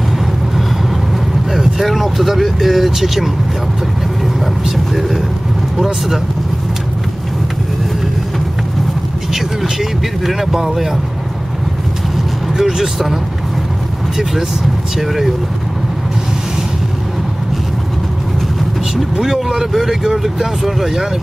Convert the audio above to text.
Evet, her noktada bir çekim yaptık. Ne bileyim ben şimdi burası da iki ülkeyi birbirine bağlayan Gürcistan'ın Tiflis çevre yolu. Şimdi bu yolları böyle gördükten sonra yani.